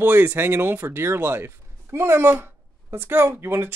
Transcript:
Boy is hanging on for dear life. Come on, Emma. Let's go. You want to